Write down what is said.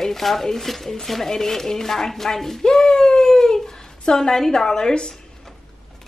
85, 86, 87, 88, 89, 90. Yay! So $90.